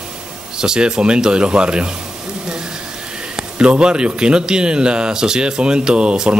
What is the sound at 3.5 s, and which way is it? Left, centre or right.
Speech, right.